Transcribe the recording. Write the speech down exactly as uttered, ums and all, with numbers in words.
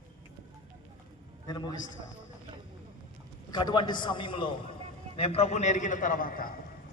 నేను ముగిస్తున్నాను. ఇక అటువంటి సమయంలో నేను ప్రభుని ఎరిగిన తర్వాత.